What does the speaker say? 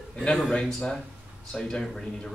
It never rains there, so you don't really need a